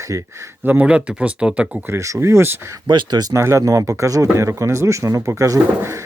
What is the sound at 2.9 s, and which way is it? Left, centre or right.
Speech, right.